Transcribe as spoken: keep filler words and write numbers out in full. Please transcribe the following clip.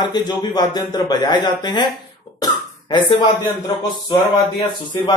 के जो भी वाद्य यंत्र बजाए जाते हैं, ऐसे वाद्य यंत्रों को स्वर वाद्य या सुशिर वाद्य।